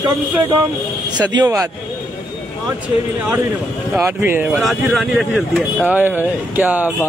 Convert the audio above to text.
कम से कम सदियों बाद, 5-6 महीने, 8 महीने बाद। 8 महीने बाद। और आज भी रानी जैसी चलती है। हाय हाय, क्या बात।